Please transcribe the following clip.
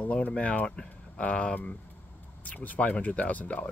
The loan amount was $500,000.